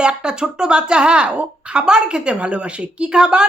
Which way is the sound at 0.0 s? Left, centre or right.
Right.